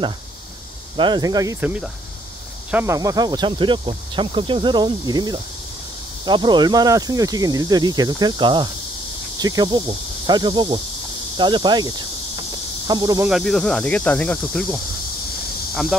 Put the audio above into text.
라는 생각이 듭니다. 참 막막하고 참 두렵고 참 걱정스러운 일입니다. 앞으로 얼마나 충격적인 일들이 계속될까 지켜보고 살펴보고 따져봐야겠죠. 함부로 뭔가를 믿어서는 안 되겠다는 생각도 들고.